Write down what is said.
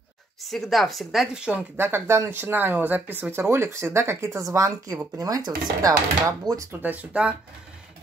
Всегда, всегда, девчонки, да, когда начинаю записывать ролик, всегда какие-то звонки, вы понимаете, вот всегда вот в работе туда-сюда.